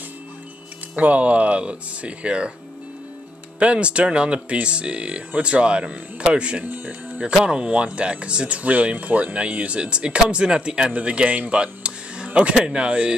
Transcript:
Well, let's see here. Ben's turn on the PC. Withdraw item. Potion. You're gonna want that, because it's really important that you use it. It comes in at the end of the game, but... Okay, now,